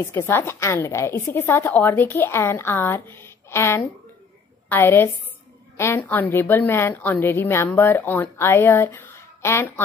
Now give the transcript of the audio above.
इसके साथ एन लगाया। इसी के साथ और देखिए an hour, an heiress, an honourable man, honorary member, on heir, an।